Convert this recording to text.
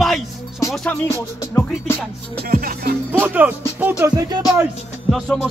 Vais? Somos amigos, no criticáis. ¡Putos! ¡Putos! ¿De qué vais? No somos.